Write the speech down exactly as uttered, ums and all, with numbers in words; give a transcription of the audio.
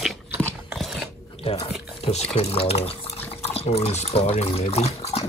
Yeah, just plain water. Oh, it's boiling maybe.